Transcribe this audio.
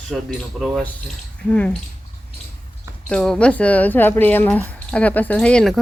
100 દીનો પ્રવાસ છે. તો બસ જો આપણે એમાં આગા પાછા થઈએ ને.